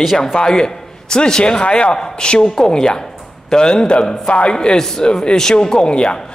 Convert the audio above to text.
向发愿之前还要修供养等等，发愿修供养。